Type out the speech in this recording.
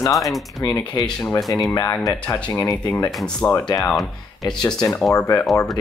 Not in communication with any magnet touching anything that can slow it down. It's just in orbit, orbiting.